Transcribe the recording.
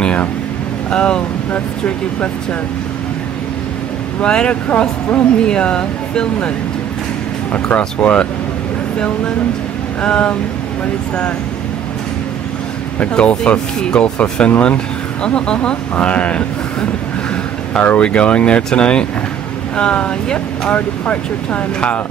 Oh, that's a tricky question. Right across from the Finland. Across what? Finland. What is that? The Gulf of Finland? Uh-huh, uh-huh. All right. Are we going there tonight? Yep. Our departure time is